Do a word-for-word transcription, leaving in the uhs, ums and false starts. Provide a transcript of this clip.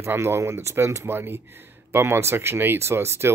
If I'm the only one that spends money. But I'm on Section eight, so I still